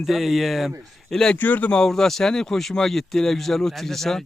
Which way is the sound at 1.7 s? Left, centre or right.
Centre.